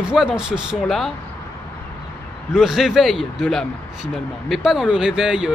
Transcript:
Vois dans ce son-là le réveil de l'âme, finalement. Mais pas dans le réveil.